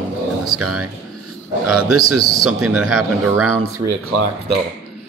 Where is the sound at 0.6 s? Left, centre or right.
Right.